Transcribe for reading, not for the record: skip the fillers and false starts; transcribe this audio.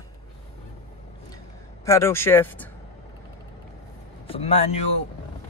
Paddle shift for manual.